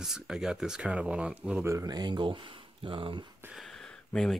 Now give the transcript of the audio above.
I got this kind of on a little bit of an angle, mainly.